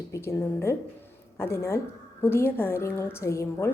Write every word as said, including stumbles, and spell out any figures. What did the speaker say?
പ്പിക്കുന്നുണ്ട്. അതിനാൽ പുതിയ കാര്യങ്ങൾ ചെയ്യുമ്പോൾ.